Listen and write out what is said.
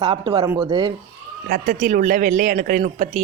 சாப்பிட்டு வரும்போது ரத்தத்தில் உள்ள வெள்ளை அணுக்களின் உற்பத்தி.